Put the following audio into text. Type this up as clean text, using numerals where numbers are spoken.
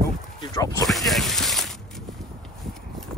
Oh, you've dropped something, James.